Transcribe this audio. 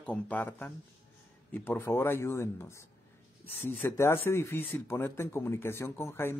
Compartan y por favor ayúdennos. Si se te hace difícil ponerte en comunicación con Jaime,